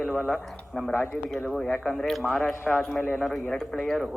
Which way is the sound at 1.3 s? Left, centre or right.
Centre.